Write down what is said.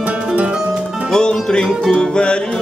Um trinco velho.